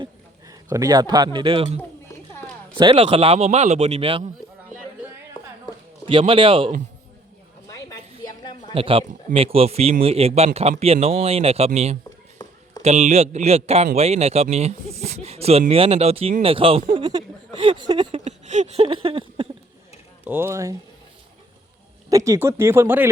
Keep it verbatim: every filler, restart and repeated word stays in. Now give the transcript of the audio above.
ขออนุญาตผ่านนี่เด้อ ใส่เราขลามออกมาแล้วบ่นี่แม่ เตรียมมาแล้ว นะครับแม่ครัวฝีมือเอกบ้านขามเปี้ยนน้อยนะครับนี่ กันเลือกเลือกก้างไว้นะครับนี่ ส่วนเนื้อนั้นเอาทิ้งนะครับ โอ้ย แต่กี่กุฏิเพิ่นบ่ได้